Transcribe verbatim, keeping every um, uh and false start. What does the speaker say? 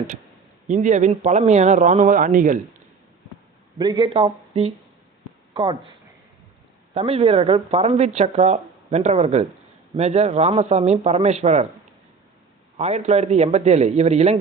இந்தியாவின் பழமையான இராணுவ அணிகள் Brigade of the Guards. Tamil வீரர்கள் பரம்வீர் சக்ரா வென்றவர்கள் மேஜர் ராமசாமி பரமேஸ்வரர் ஆயிரத்தி தொள்ளாயிரத்தி எண்பத்தி ஏழு. இவர் இலங்கை.